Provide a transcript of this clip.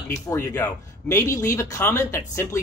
Before you go, maybe leave a comment that simply